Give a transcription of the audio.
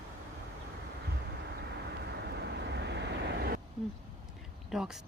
ดอก